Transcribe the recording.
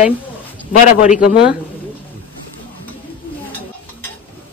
बराबरीकोमा।